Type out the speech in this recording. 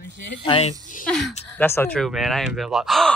I ain't, that's so true, man. I ain't been vlogging.